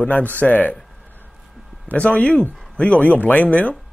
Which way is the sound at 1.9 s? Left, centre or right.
Left.